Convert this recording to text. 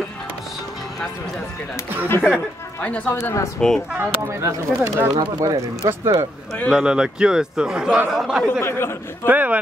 होइन, सबैजना नाच्नु। हो। नाच्नु परिहाल्यो नि। कस्तो? ल ल ल, के हो यस्तो? त्यही।